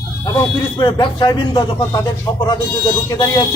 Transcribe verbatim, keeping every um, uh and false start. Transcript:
এবং পিরোজপুরের ব্যবসায়ীবৃন্দ যখন তাদের অপরাধের বিরুদ্ধে রুখে দাঁড়িয়েছে।